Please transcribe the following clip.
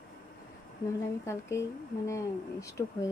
নাহলে আমি কালকেই মানে স্ট্রোক হয়ে।